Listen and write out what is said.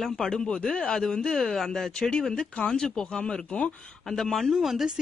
படும்போது அது வந்து அந்த செடி வந்து காஞ்சு போகாம இருக்கும். அந்த மண்ணும் வந்து.